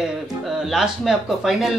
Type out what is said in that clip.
Last में आपको final.